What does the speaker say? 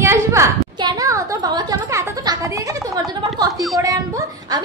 আসবা? কেন, তোর বাবা কি আমাকে এত টাকা দিয়ে গেছে তোমার জন্য আবার কফি করে আনবো? আমি।